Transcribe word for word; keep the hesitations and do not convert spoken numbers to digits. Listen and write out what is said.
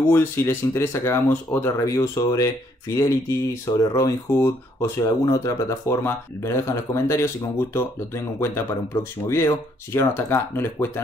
Bull. Si les interesa que hagamos otra review sobre Fidelity, sobre Robinhood o sobre alguna otra plataforma, me lo dejan en los comentarios y con gusto lo tengo en cuenta para un próximo video. Si llegaron hasta acá, no les cuesta nada.